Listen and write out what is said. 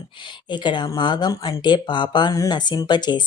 ఇక్కడ మాఘం అంటే పాపాలను నశింపచేసే.